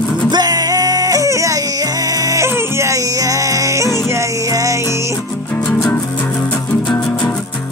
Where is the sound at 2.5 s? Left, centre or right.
Right.